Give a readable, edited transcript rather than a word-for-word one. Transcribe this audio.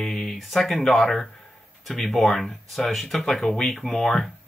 second daughter to be born. So she took like a week more.